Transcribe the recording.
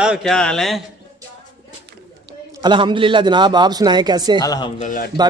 क्या हाल है? अल्हम्दुलिल्लाह जनाब, आप सुनाएं कैसे हैं? अल्हम्दुलिल्लाह।